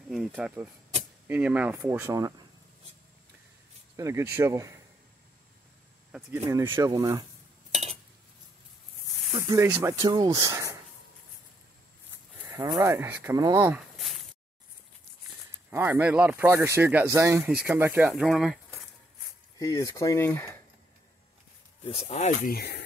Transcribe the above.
Any amount of force on it. It's been a good shovel. Have to get me a new shovel now. Replace my tools. All right, it's coming along. All right, made a lot of progress here. Got Zane, he's come back out and joining me. He is cleaning this ivy.